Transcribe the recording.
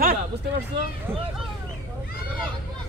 বুঝতে পারছো?